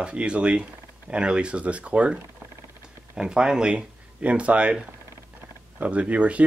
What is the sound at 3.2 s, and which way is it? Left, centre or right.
Speech, centre.